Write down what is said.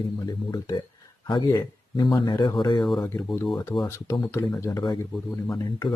ನಿಮ್ಮಲ್ಲಿ ಮೂಡುತ್ತೆ. ಹಾಗೆಯೇ ನಿಮ್ಮ ನೆರೆಹೊರೆಯವರಾಗಿರ್ಬೋದು ಅಥವಾ ಸುತ್ತಮುತ್ತಲಿನ ಜನರಾಗಿರ್ಬೋದು, ನಿಮ್ಮ ನೆಂಟರು.